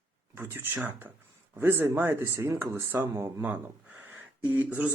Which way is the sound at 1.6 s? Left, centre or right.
Right.